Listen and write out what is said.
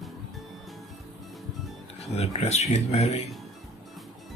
This is the dress she is wearing.